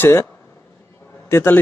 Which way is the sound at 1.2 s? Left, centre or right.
Left.